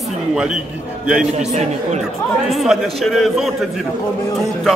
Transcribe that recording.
Msimu wa ligi ya NBC ndio tutakusanya sherehe zote zile.